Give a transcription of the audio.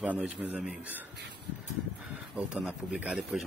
Boa noite, meus amigos. Voltando a publicar depois de